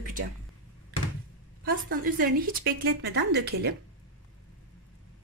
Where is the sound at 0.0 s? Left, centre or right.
Right.